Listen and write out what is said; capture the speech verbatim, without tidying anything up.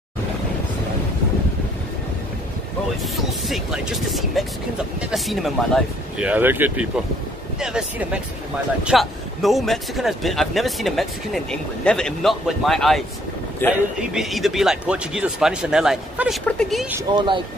Bro, it's so sick, like just to see Mexicans. I've never seen them in my life. Yeah, they're good people. Never seen a Mexican in my life. Chat, no Mexican has been. I've never seen a Mexican in England. Never, if not with my eyes. Yeah. Like, it'd be, either be like Portuguese or Spanish, and they're like, Spanish Portuguese, or like.